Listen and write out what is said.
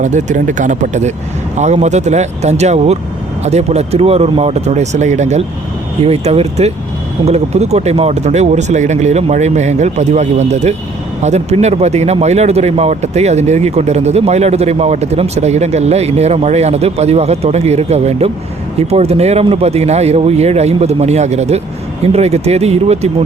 திரண்டு காணப்பட்டது. ஆக மொத்தத்தில் தஞ்சாவூர், அதே போல் திருவாரூர் மாவட்டத்தினுடைய சில இடங்கள், இவை தவிர்த்து உங்களுக்கு புதுக்கோட்டை மாவட்டத்தினுடைய ஒரு சில இடங்களிலும் மழை மேகங்கள் பதிவாகி வந்தது. அதன் பின்னர் பார்த்திங்கன்னா மயிலாடுதுறை மாவட்டத்தை அது நெருங்கி கொண்டிருந்தது. மயிலாடுதுறை மாவட்டத்திலும் சில இடங்களில் இந்நேரம் மழையானது பதிவாக தொடங்கி இருக்க வேண்டும். இப்பொழுது நேரம்னு பார்த்தீங்கன்னா இரவு 7:50 மணியாகிறது. இன்றைக்கு தேதி 23.